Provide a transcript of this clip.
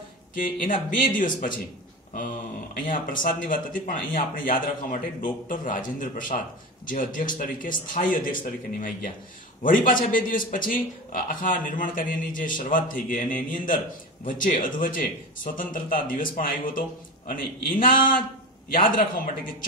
કે એના 2 દિવસ પછી, અહીંયા પ્રસાદની વાત હતી, પણ અહીંયા આપણે યાદ રાખવા માટે ડોક્ટર રાજેન્દ્ર પ્રસાદ જે અધ્યક્ષ તરીકે, સ્થાયી અધ્યક્ષ તરીકે નિમાઈ ગયા. વળી પાછા 2 દિવસ પછી આખા નિર્માણ કાર્યની જે શરૂઆત થઈ ગઈ અને એની અંદર વચ્ચે અધવચ્ચે સ્વતંત્રતા દિવસ પણ આવ્યો હતો. અને એના યાદ રાખવા માટે કે